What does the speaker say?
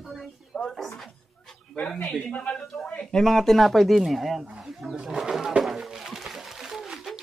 May mga tinapay din eh. Ayan. Oh. Gusto mo tinapay.